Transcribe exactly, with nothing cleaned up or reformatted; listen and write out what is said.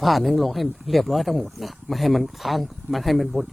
ผ้านึงลงให้เรียบร้อยทั้งหมดนะไม่ให้มันค้างมันให้มันบน